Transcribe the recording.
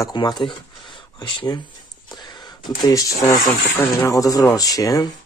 Kumatych. Właśnie. Tutaj jeszcze zaraz wam pokażę na odwrocie.